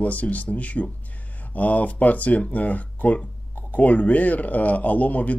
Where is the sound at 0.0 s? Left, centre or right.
Left.